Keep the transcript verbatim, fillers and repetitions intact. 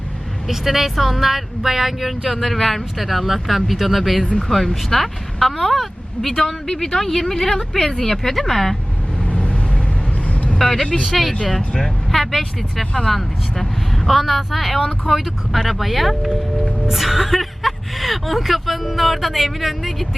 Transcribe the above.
İşte neyse, onlar bayan görünce onları vermişler, Allah'tan bidona benzin koymuşlar. Ama o bidon, bir bidon yirmi liralık benzin yapıyor, değil mi? Öyle bir şeydi. beş litre. Ha, beş litre falandı işte. Ondan sonra e, onu koyduk arabaya. Sonra onun kapanın oradan Eminönü'ne gittik.